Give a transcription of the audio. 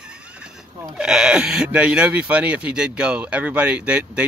No, you know, it'd be funny if he did go. Everybody, they